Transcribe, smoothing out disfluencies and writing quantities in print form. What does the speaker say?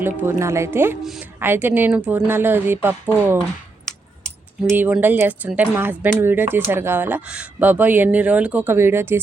పూర్ణాలు అయితే నేను పూర్ణాలు ఇది పప్పు ఇవి ఉండలు చేస్తుంటే మా హస్బెండ్ వీడియో తీశారు కావాలా. బాబా ఎన్ని రోజులకు ఒక వీడియో.